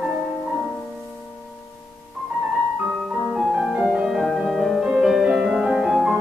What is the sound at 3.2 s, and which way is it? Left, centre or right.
Music, centre.